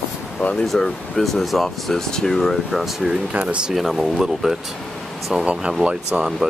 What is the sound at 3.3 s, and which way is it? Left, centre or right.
Speech, centre.